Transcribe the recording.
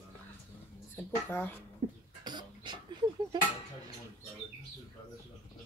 C'est beau, hein?